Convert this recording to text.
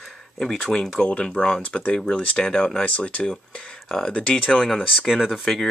In between gold and bronze, but they really stand out nicely too. The detailing on the skin of the figure